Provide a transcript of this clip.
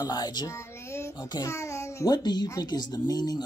Elijah. Okay. What do you think is the meaning